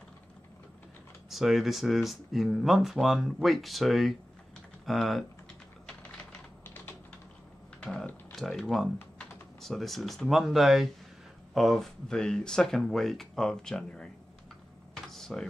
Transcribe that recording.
So this is in month 1, week 2, day 1. So this is the Monday of the second week of January. So